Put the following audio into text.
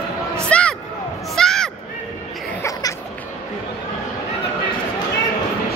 Sad! Sad!